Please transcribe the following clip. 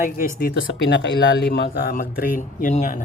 Guys, dito sa pinakailalim mag-drain. Yun nga.